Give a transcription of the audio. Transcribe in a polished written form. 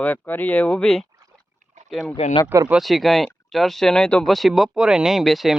હવે કરીએ ઊભી, કેમ કે નકર પછી કંઈ ચડશે નહીં તો પછી બપોરે નહીં બેસે.